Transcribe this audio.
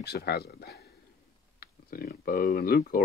Dukes of Hazzard. So you got Bo and Luke, or